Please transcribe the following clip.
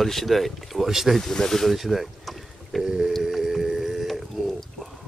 わり次第、終わり次第というか、なくなり次第、もう。